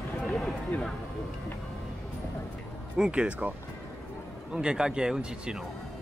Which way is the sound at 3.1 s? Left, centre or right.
Centre.